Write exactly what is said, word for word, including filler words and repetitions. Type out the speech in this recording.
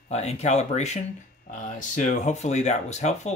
uh, and calibration. Uh, so hopefully that was helpful.